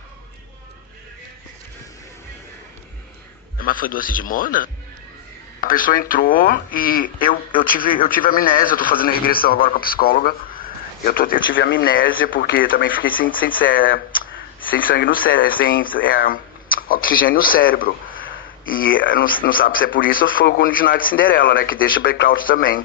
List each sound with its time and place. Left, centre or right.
3.5 s speech: left
11.5 s speech: left